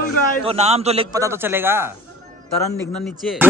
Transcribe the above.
तो नाम तो लिख, पता तो चलेगा। तरन लिखना नीचे।